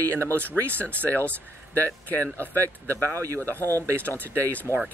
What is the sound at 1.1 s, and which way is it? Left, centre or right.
Speech, left.